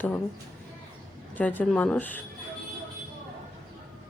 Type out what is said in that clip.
হবে, জয়জন মানুষ।